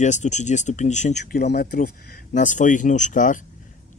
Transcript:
30, 50 km na swoich nóżkach.